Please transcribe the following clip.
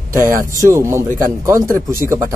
Daihatsu memberikan kontribusi kepada